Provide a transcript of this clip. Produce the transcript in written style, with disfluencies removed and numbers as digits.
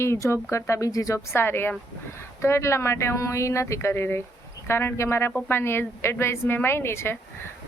એ job કરતાં બીજી job સારી એમ. તો એટલા માટે હું એ નથી કરી રહી, કારણ કે મારા પપ્પાની એડવાઇસ મેં માની છે.